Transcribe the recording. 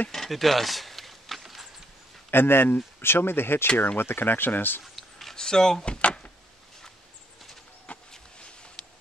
It does. And then show me the hitch here and what the connection is. So.